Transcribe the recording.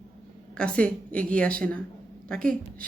কাছে এগিয়ে আসে না, তাকে।